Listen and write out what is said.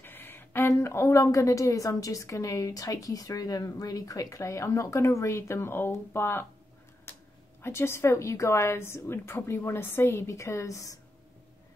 And all I'm going to do is I'm just going to take you through them really quickly. I'm not going to read them all, but I just felt you guys would probably want to see because